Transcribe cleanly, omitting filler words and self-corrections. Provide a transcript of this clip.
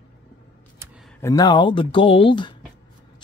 And now the gold.